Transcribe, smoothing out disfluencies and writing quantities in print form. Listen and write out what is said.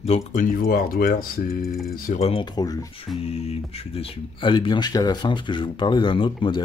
Donc au niveau hardware, c'est vraiment trop juste. Je suis déçu. Allez bien jusqu'à la fin parce que je vais vous parler d'un autre modèle.